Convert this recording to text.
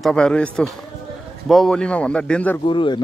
तपाईँहरू यस्तो बाहुबलीमा भन्दा डेन्जर गोरु हेर्न।